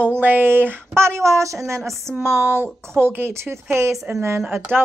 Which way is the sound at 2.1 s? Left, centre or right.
Right.